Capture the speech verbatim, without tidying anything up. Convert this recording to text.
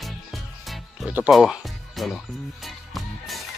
So, ito pa oh. Ano.